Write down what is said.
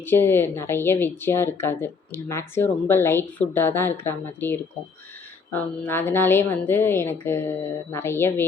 நிறைய வெஜ்ஜாக இருக்காது. மேக்ஸிமம் ரொம்ப லைட் ஃபுட்டாக தான் இருக்கிற மாதிரி இருக்கும். அதனாலே வந்து எனக்கு நிறைய.